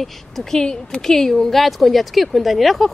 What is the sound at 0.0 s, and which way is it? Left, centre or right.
Speech, centre.